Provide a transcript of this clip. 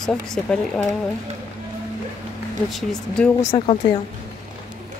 Sauf que c'est pas les. Ouais. Dolce Vita, 2,51 €.